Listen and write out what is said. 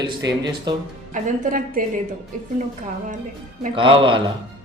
తెలిస్తే ఏం చేస్తావు? అదంతా నాకు తెలియదు. ఇప్పుడు నువ్వు కావాలి నాకు. కావాలా?